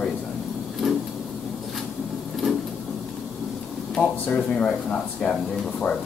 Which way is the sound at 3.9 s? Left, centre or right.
Centre.